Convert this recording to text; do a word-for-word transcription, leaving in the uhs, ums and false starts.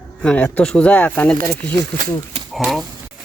হ্যাঁ, এত সোজা কানের দ্বারে কিসের ফুসুর।